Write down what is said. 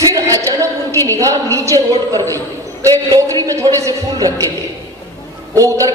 फिर अचानक उनकी निगाह नीचे रोड पर गई, तो एक टोकरी में थोड़े से फूल रखे थे। वो उतर।